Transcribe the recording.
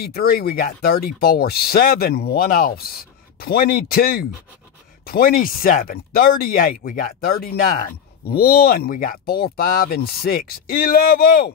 3, we got 34, 7 one-offs, 22, 27, 38, we got 39, 1, we got 4, 5, and 6, 11.